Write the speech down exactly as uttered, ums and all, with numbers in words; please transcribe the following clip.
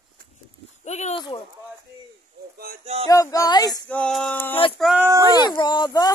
Look at this one. Yo, guys. Like, would you rather?